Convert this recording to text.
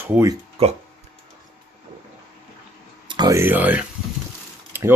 Huikka. Ai ai.